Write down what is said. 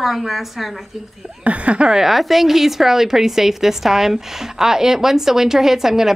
Wrong last time, I think they can. All right, I think he's probably pretty safe this time. Once the winter hits, I'm going to